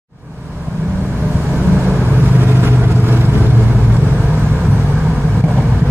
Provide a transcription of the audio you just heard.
(no speech)